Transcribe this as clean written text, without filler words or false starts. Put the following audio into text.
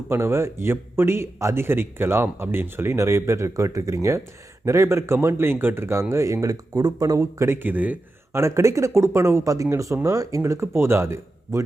கொடுப்பனவை எப்படி அதிகரிக்கலாம் அப்படின்னு சொல்லி நிறைய பேர் கேட்டிருக்கிறீங்க. நிறைய பேர் கமெண்ட்லையும் கேட்டிருக்காங்க, எங்களுக்கு கொடுப்பனவு கிடைக்குது, ஆனால் கிடைக்கிற கொடுப்பனவு பார்த்தீங்கன்னு சொன்னால் எங்களுக்கு போதாது.